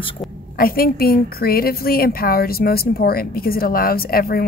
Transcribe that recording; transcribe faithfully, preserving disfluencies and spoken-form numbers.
School. I think being creatively empowered is most important because it allows everyone.